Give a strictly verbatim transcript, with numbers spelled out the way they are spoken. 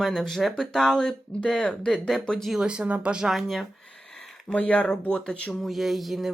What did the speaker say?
Мене вже питали, де, де, де поділося на бажання моя робота, чому я її не.